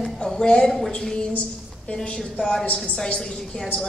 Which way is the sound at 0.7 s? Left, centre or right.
Centre.